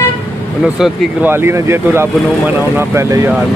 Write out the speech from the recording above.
नुसरत की कव्वाली ना, जे तू रब नूं मनाउना पहले यार।